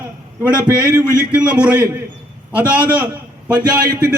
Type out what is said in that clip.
ഇവിടെ പേര് വിളിക്കുന്ന മുറയിൽ അതാത് പഞ്ചായത്തിന്റെ.